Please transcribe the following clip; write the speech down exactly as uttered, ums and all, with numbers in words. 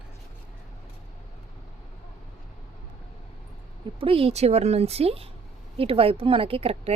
ఇప్పుడు ఈ చివరి నుంచి ఇటువైపు మనకి కరెక్ట్గా.